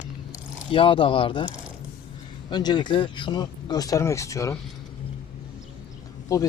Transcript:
Yağ da vardı. Öncelikle şunu göstermek istiyorum. Bu bir